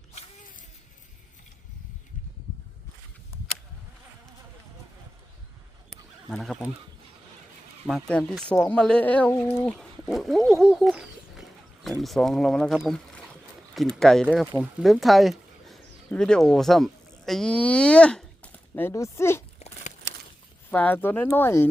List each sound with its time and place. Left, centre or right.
0.1 s vehicle: left
6.3 s speech: centre
7.9 s speech: centre
19.5 s a sound: left
20.7 s speech: centre